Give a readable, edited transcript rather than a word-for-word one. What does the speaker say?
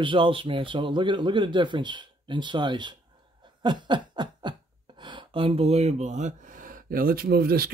Results, man. So look at the difference in size. Unbelievable, huh? Yeah, let's move this.